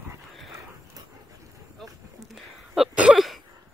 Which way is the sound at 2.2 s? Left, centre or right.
Centre.